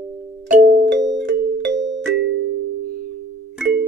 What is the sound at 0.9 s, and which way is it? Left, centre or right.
Music, right.